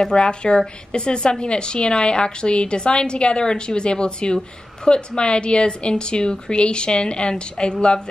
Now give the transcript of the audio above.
Ever After. This is something that she and I actually designed together, and she was able to put my ideas into creation, and I love